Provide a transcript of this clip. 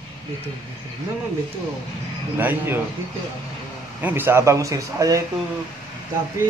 Betul, betul. Memang betul. Nah, iyo. Itu apa? Yang bisa Abang usir saya itu. Tapi